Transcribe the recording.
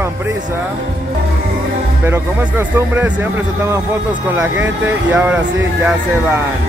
Prisa, pero como es costumbre, siempre se toman fotos con la gente y ahora sí, ya se van.